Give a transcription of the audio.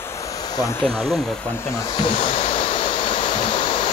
Cu antena lungă, cu antena scurtă.